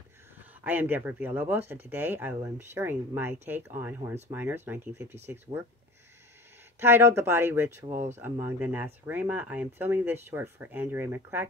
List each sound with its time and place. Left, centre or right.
0.4 s speech: centre
6.8 s speech: centre
7.9 s speech: right
8.2 s speech: centre